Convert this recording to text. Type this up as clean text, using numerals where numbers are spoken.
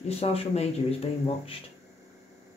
Your social media is being watched.